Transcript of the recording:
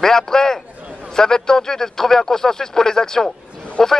Mais après, ça va être tendu de trouver un consensus pour les actions. On fait